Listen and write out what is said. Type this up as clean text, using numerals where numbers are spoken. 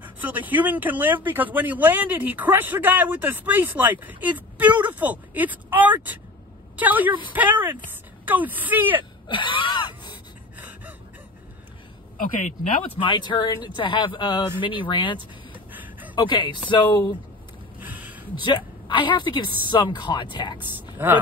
so the human can live because when he landed, he crushed the guy with the space life. It's beautiful. It's art. Tell your parents. Go see it. Okay, now it's my turn to have a mini rant. Okay, so I have to give some context.